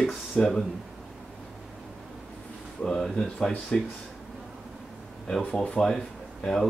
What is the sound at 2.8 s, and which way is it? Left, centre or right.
Speech, centre.